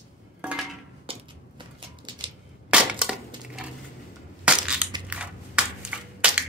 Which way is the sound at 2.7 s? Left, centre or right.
Centre.